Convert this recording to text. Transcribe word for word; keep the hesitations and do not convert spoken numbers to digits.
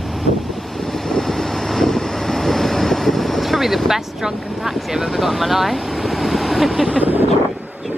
It's probably the best drunken taxi I've ever got in my life.